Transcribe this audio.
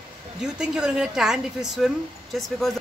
Do you think you're going to get tanned if you swim just because?